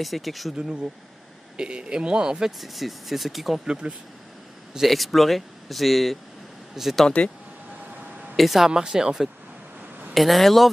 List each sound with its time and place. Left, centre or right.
0.0 s speech: centre
1.6 s speech: right
2.6 s speech: centre
3.6 s speech: right
4.8 s speech: centre
8.4 s speech: centre
10.1 s speech: centre